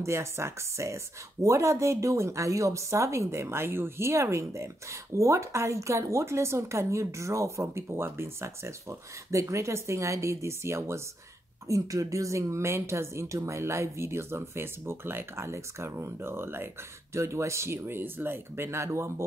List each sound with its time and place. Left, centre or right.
0.0 s a woman's voice: right
17.1 s speech: right